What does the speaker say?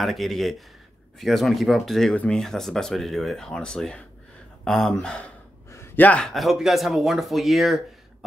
Matic 88. If you guys want to keep up to date with me, that's the best way to do it, honestly. Yeah, I hope you guys have a wonderful year.